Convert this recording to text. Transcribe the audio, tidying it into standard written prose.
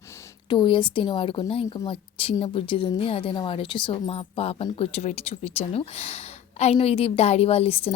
2 years తిని వాడుకున్నా. ఇంకా మా చిన్న బుజ్జిది ఉంది, అదైనా వాడచ్చు. సో మా పాపను కూర్చోబెట్టి చూపించాను. అండ్ ఇది డాడీ వాళ్ళు ఇస్తున్న.